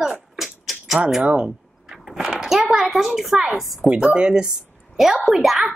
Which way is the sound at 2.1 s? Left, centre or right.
Centre.